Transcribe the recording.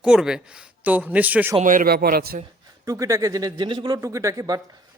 করবে। তো নিশ্চয়ই সময়ের ব্যাপার আছে, টুকিটাকি জিনিসগুলো টুকিটাকি, বাট।